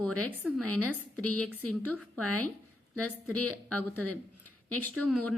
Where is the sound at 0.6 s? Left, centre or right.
Right.